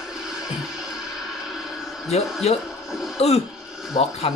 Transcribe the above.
เยอะเยอะ บล็อกทัน